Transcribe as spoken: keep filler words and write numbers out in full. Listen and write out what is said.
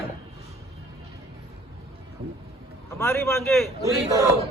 हमारी मांगे.